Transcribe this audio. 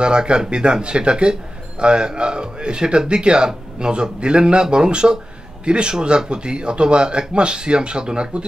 রাখার বিধান সেটার দিকে আর নজর দিলেন না, বরঞ্চ 30 রোজার প্রতি অথবা এক মাস সিয়াম সাধনার প্রতি।